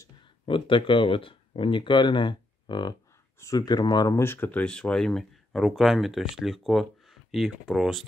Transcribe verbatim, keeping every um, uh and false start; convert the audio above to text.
Вот такая вот уникальная э, супер мормышка, то есть своими руками, то есть легко и просто.